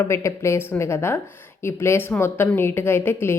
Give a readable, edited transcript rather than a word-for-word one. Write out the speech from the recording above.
పెట్టే ప్లేస్ ఉంది కదా, ఈ ప్లేస్ మొత్తం నీట్గా అయితే క్లీన్.